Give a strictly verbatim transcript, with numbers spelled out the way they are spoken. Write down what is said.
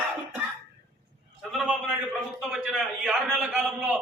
చంద్రబాబు నాయుడు ప్రభుత్వం వచ్చిన ఈ ఆరు నెలల కాలంలో.